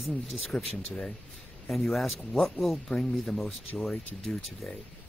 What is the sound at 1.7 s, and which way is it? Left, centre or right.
Speech, centre.